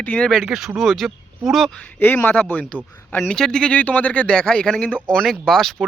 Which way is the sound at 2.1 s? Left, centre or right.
Left.